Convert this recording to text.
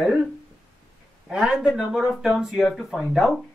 and the number of terms you have to find out.